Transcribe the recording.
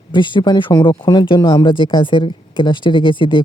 বৃষ্টির পানি সংরক্ষণের জন্য আমরা যে কাঁচের গ্লাসটি রেখেছি।